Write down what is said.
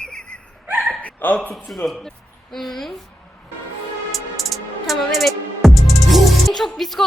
Al tut şunu. Tamam, evet. En çok.